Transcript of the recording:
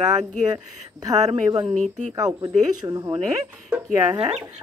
वैराग्य, धर्म एवं नीति का उपदेश उन्होंने किया है।